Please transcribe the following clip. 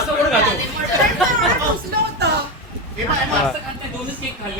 कोण खातो? जास्त खात नाही, दोनच केक खाल्ले.